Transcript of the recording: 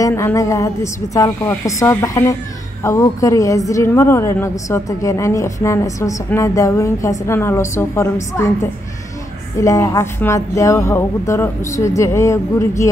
Anaga hadda isbitaalka waa kasoo baxnay. Abuukar iyo Azriin mar hore naga soo tageen, ani Afnaan isla socnaa. Daawooyinkaas dhanaa loo soo qoray miskiinta. Ilaahay caafimaad daawaha ugu daro, usoo duceeya gurigii.